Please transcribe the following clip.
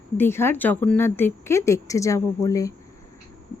দীঘার জগন্নাথ দেবকে দেখতে যাব বলে।